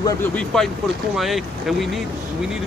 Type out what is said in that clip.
We fighting for the Kumeyaay, and we need to